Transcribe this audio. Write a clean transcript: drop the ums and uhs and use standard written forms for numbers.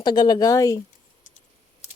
Tagalagay.